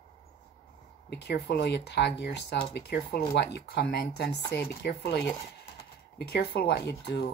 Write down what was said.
Be careful how you tag yourself. Be careful what you comment and say. Be careful what you do.